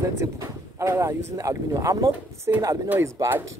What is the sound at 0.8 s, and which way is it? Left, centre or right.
Speech, right.